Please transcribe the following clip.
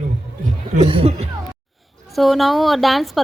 So ನಾವು dance.